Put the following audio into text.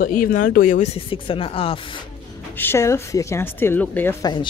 So even although you will see 6.5 shelf, you can still look there, find.